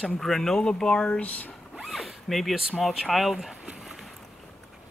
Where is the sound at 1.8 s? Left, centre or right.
Centre.